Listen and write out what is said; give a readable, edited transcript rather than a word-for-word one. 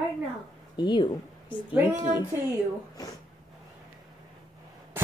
Right now. Ew. He's bringing them to you.